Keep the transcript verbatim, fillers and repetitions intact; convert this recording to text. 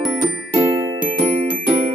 (no speech)